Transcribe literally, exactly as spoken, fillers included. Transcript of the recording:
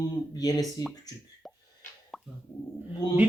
Yelesi küçük. Bunun Bir